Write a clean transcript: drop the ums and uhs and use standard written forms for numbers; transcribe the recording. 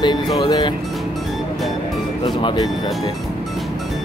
Babies over there. Those are my babies right there.